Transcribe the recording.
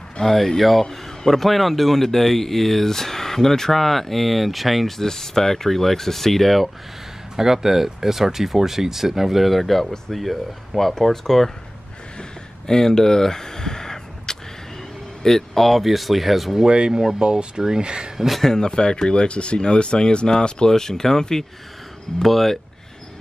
Alright, y'all, what I plan on doing today is I'm gonna try and change this factory Lexus seat out. I got that SRT4 seat sitting over there that I got with the white parts car, and it obviously has way more bolstering than the factory Lexus seat. Now this thing is nice, plush, and comfy, but